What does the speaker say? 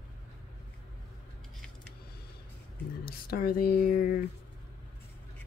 And then a star there.